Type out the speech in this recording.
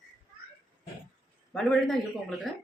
வலுவழு தான் இருக்கும் உங்களுக்கு.